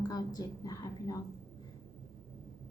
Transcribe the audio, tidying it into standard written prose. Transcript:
97 นะคะพี่น้อง